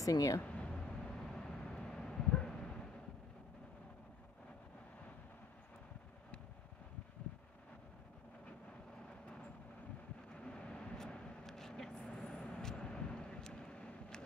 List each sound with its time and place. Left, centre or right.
0.0 s speech: left
0.4 s vehicle: left
10.3 s vehicle: centre